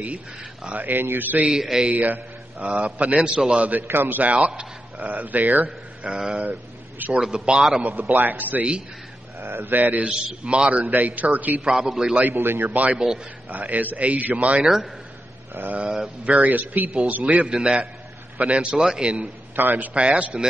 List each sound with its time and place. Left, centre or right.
0.7 s a man's voice: right
1.4 s a man's voice: centre
1.9 s a man's voice: right
3.8 s a man's voice: right
6.0 s a man's voice: centre
7.8 s a man's voice: right
9.4 s a man's voice: right
10.0 s a man's voice: centre
10.9 s a man's voice: right
11.8 s a man's voice: centre
12.2 s a man's voice: right
12.9 s a man's voice: centre
13.5 s a man's voice: right
19.5 s a man's voice: right